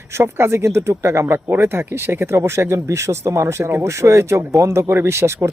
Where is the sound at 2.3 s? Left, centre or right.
Right.